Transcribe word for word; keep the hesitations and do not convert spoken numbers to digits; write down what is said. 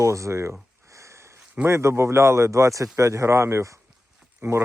Дозою. Ми додавали двадцять п'ять грамів.